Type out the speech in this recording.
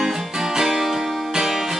(no speech)